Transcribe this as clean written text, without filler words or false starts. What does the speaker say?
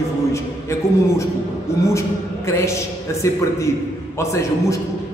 Evoluís. É como o músculo. O músculo cresce a ser partido. Ou seja, o músculo